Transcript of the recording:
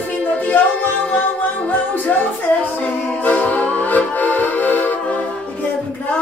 Vind dat die oh, oh, oh, oh, oh zo vers is. Ik heb een.